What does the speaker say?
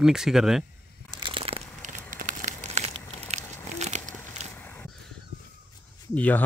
Technique से कर रहे हैं। यहाँ।